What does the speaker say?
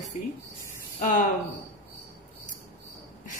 Um,